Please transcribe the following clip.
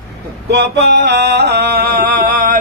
কপাল।